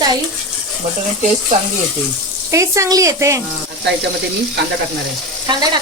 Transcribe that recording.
ताई. मटण टेस्ट चांगली येते. टेस्ट चांगली येते. आता याच्यामध्ये मी कांदा टाकणार आहे. कांदा.